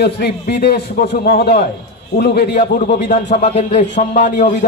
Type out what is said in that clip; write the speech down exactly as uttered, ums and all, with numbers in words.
শ্রী বিদেশ বসু মহোদয়, উলুবেড়িয়া পূর্ব বিধানসভা কেন্দ্রের সম্মানীয় বিধায়ক।